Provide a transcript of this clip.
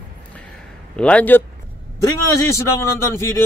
Lanjut. Terima kasih sudah menonton video.